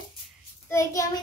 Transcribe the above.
তো একে আমি